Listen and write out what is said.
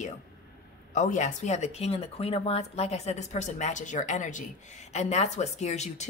You. Oh yes, we have the King and the Queen of Wands. Like I said, this person matches your energy. And that's what scares you too.